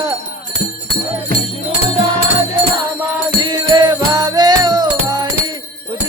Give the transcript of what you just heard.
जीवे भावे ओवाळी.